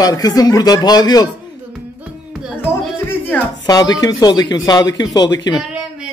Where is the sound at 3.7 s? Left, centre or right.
Left.